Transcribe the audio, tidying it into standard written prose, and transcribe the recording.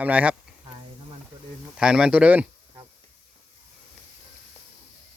ทำอะไรครับ ถ่ายน้ำมันตัวเดินครับ ถ่ายน้ำมันตัวเดิน ครับ